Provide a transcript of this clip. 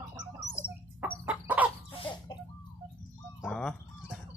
No.